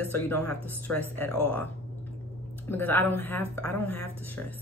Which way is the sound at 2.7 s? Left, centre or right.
Centre.